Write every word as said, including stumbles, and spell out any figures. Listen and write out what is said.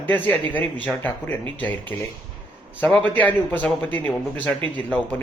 अधिकारी विशाल ठाकूर यांनी जाहीर केले. सभापती आणि उपसभापती निवडणुकीसाठी जिल्हा उप.